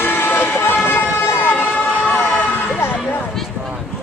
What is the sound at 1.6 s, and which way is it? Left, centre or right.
Vehicle, left.